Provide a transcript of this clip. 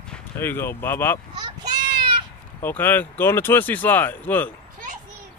There you go, Bob Bop. Okay. Okay, go on the twisty slide. Look. Twisty.